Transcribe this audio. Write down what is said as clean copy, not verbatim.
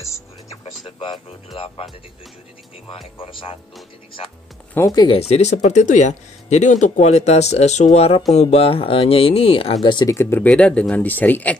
Security patch terbaru 8.7.5 ekor 1.1. Oke guys, jadi seperti itu ya. Jadi untuk kualitas suara pengubahnya ini agak sedikit berbeda dengan di seri X.